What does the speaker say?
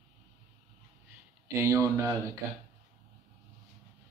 Éyong é ne alé ka.